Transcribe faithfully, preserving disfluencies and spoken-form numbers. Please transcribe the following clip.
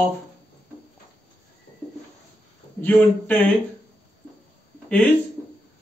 Of given tank is.